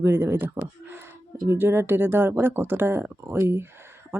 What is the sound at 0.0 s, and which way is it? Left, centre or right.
Speech, right.